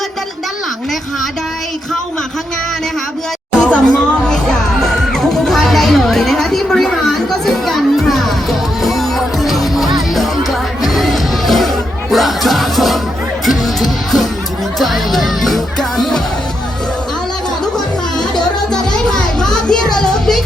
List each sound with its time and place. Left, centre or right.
3.6 s music: centre
18.2 s music: centre